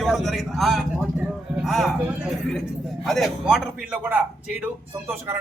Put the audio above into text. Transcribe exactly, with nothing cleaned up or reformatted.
ఇవ్వడం జరిగింది. ఆ, ఆ, అదే వాటర్ ఫీల్డ్ లో కూడా చేయడం సంతోషకరం.